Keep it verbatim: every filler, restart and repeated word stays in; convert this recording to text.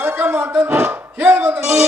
ಎಳ್ಕಮ್ಮ ಅಂತಂದು ಹೇಳಿ ಬಂದ.